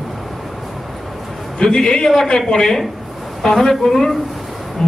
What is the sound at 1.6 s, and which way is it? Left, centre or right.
A man's voice, left.